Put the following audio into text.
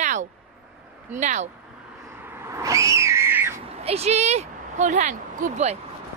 Now. Now. Ishi, hold hand. Good boy.